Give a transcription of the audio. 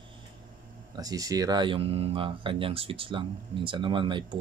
Nasisira yung kanyang switch lang. Minsan naman may